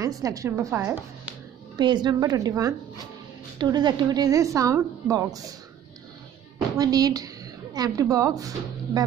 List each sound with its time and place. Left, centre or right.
0.0 s a woman's voice: centre
6.8 s a woman's voice: centre